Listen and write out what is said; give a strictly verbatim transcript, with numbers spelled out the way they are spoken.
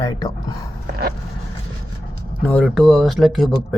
ஆகிட்டோம். இன்னும் ஒரு டூ ஹவர்ஸில் கியூபெக்.